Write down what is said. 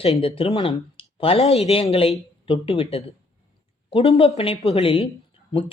இந்த திருமணம் பல இதயங்களை தொட்டுவிட்டது. குடும்ப பிணைப்புகளில்.